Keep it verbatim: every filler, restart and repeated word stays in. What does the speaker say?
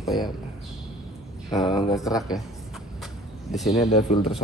Supaya uh, nggak kerak ya. Di sini ada filter.